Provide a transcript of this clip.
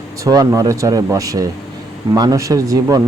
ছোঁয়া নড়েচড়ে বসে। মানুষের জীবন।